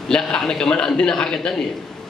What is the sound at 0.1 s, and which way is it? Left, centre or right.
A man's voice, centre.